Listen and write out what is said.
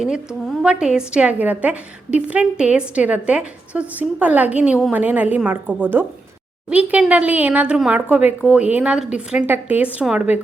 ತುಂಬ ಟೇಸ್ಟಿಯಾಗಿರುತ್ತೆ, different taste ಇರುತ್ತೆ. ಸೊ ಸಿಂಪಲ್ಲಾಗಿ ನೀವು ಮನೆಯಲ್ಲಿ ಮಾಡ್ಕೋಬೋದು. ವೀಕೆಂಡಲ್ಲಿ ಏನಾದರೂ ಮಾಡ್ಕೋಬೇಕು, ಏನಾದರೂ ಡಿಫ್ರೆಂಟಾಗಿ ಟೇಸ್ಟ್ ಮಾಡಬೇಕು.